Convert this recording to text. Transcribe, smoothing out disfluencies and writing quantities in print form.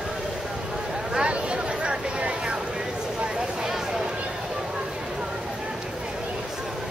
I need to start figuring out where's what.